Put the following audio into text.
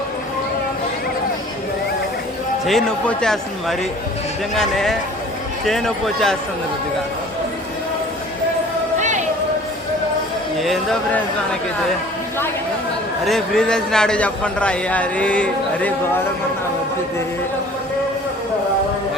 చేయి నొప్పి వచ్చేస్తుంది మరి, నిజంగానే చేయి నొప్పి వచ్చేస్తుంది కొద్దిగా. ఏందో ఫ్రెండ్స్ మనకిది. అరే ఫ్రీ దర్శనం ఆడే చెప్పండి రా అయ్యా. అరే అరే ఘోరంగా ఉన్న పరిస్థితి.